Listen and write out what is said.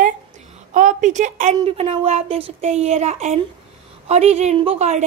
और पीछे एन भी बना हुआ है, आप देख सकते हैं ये रहा एन। और ये रेनबो कार्ड है।